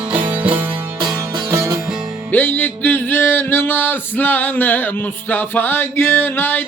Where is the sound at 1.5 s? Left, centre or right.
Right.